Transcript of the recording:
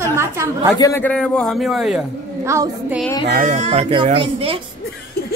El más chambroso. ¿A quién le crees vos, a mí o a ella? A usted. Vaya, para que veas.